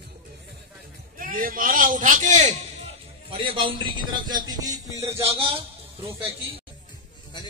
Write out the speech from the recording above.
ये मारा उठा के और ये बाउंड्री की तरफ जाती हुई, फील्डर जागा, थ्रो फेंकी।